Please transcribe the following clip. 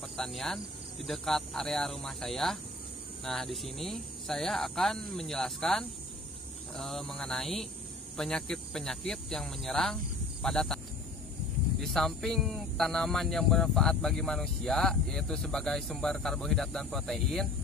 Pertanian di dekat area rumah saya. Nah, di sini saya akan menjelaskan mengenai penyakit-penyakit yang menyerang pada tanaman. Di samping tanaman yang bermanfaat bagi manusia, yaitu sebagai sumber karbohidrat dan protein,